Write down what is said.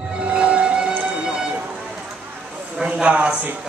บรรดาศิษย์